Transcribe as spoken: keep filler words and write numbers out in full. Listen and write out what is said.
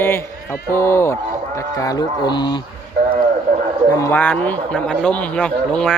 ข้าวโพด แล้วก็ลูกอม น้ำหวานน้ำอัดลมเนาะลงมา.